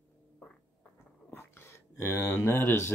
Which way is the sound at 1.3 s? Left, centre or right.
Left.